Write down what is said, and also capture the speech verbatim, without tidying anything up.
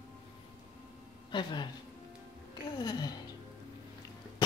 High five. Good.